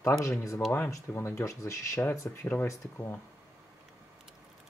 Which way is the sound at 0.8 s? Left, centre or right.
Left.